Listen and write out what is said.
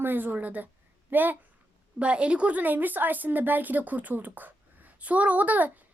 Zorladı. Ve Eli Kurt'un emri sayesinde belki de kurtulduk. Sonra o da